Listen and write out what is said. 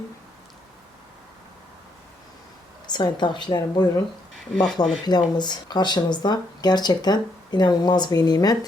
Sayın takipçilerim, buyurun. Baklalı pilavımız karşınızda. Gerçekten inanılmaz bir nimet.